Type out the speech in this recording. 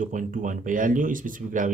0.21 भइहाल्यो। Specific gravity.